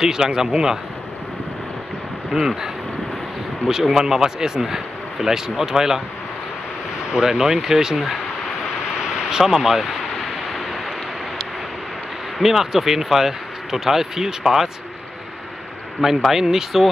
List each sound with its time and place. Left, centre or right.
0.0 s speech: centre
2.3 s speech: centre
8.8 s a sound: centre
12.4 s speech: centre
16.3 s speech: centre